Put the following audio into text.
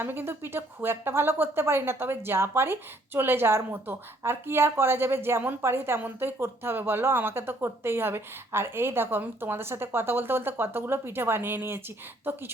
আমি কিন্তু পিঠে খুব একটা ভালো করতে পারি না, তবে যা পারি চলে যাওয়ার মতো। আর কি আর করা যাবে, যেমন পারি তেমন তোই করতে হবে বলো, আমাকে তো করতেই হবে। আর এই দেখো আমি তোমাদের সাথে কথা বলতে বলতে কতগুলো পিঠে বানিয়ে নিয়েছি। তো কিছু।